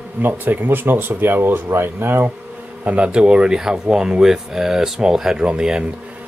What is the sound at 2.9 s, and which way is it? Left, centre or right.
Speech, right.